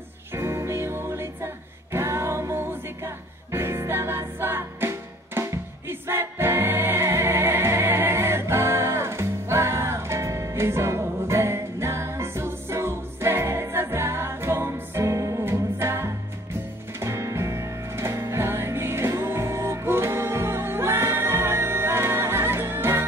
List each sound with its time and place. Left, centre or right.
0.4 s music: right